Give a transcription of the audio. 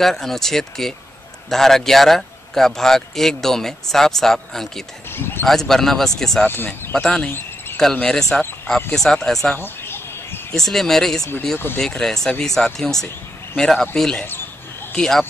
अनुच्छेद के धारा 11 का भाग 1-2 में साफ साफ अंकित है। आज बरनाबस के साथ में, पता नहीं कल मेरे साथ, आपके साथ ऐसा हो। इसलिए मेरे इस वीडियो को देख रहे सभी साथियों से मेरा अपील है कि आप।